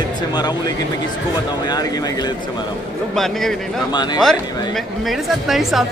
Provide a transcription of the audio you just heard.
से मरा हूँ, लेकिन मैं किसको बताऊँ यार कि मैं ग्लिच से मरा हूँ। लोग मानेंगे भी नहीं ना। और मेरे साथ नहीं साफ।